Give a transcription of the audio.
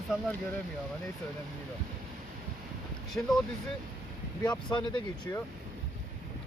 İnsanlar göremiyor ama neyse, önemli değil o. Şimdi o dizi bir hapishanede geçiyor.